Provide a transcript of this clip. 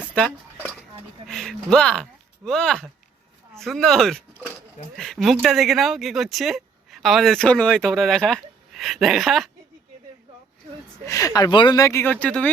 বাহ বাহ, সুন্দর। মুখটা দেখে নাও কি করছে আমাদের সোনু ভাই, তোমরা দেখা দেখা। আর বরুণদা কি করছো তুমি?